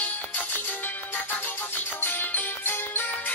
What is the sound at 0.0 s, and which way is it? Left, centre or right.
Music, left.